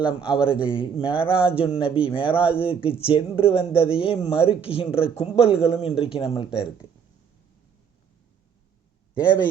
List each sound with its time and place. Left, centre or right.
0.2 s speech: centre
0.6 s speech: left
2.3 s speech: centre
2.6 s speech: left